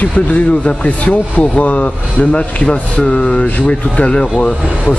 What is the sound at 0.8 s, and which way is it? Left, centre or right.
Speech, left.